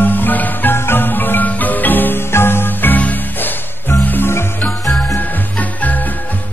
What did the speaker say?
(no speech)